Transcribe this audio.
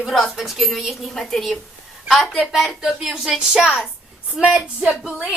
В розпач кинув їхніх матерів. А тепер тобі вже час, смерть вже близько.